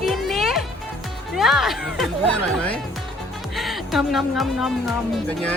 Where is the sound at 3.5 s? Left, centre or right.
Centre.